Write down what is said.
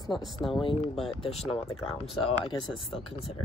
It's not snowing, but there's snow on the ground, so I guess it's still considered.